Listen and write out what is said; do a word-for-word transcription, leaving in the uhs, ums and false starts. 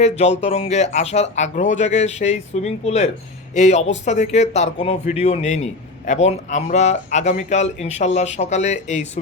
জলতরঙ্গে আসার আগ্রহ জাগে, সেই সুইমিং পুলের এই অবস্থা থেকে তার কোনো ভিডিও নেইনি এবং আমরা আগামীকাল ইনশাল্লাহ সকালে এই।